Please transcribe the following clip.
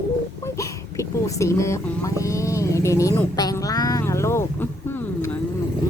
พิทบูลสีมือของแม่ เดี๋ยวนี้หนูแปลงร่างอะลูกอื้อหือหนู